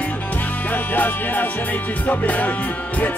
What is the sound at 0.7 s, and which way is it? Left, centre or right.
Music, left.